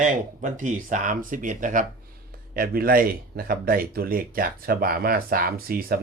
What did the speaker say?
งวันที่ 31 นะครับ แอดวิไลนะครับได้ตัวเลขจากฉบามา 3 4 สำ